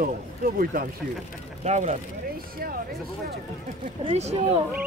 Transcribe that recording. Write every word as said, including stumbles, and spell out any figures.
Spróbuj tam sił. Dobra. Rysiu!